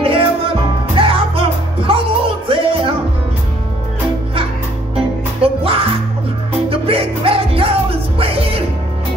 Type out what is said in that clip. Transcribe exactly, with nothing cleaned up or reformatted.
Never, never posing. But while the big red girl is waiting.